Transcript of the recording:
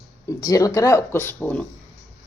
జీలకర్ర 1 స్పూను.